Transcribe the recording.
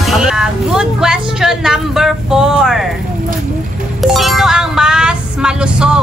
Good question number 4. Sino ang mas malusog?